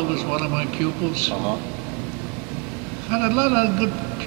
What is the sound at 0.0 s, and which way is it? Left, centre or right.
A man's voice, centre.